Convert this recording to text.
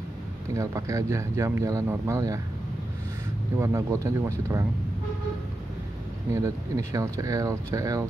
Tinggal pakai aja, jam jalan normal ya. Ini warna goldnya juga masih terang. Ini ada inisial CL, CL,